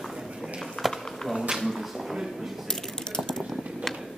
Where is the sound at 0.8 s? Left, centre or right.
Centre.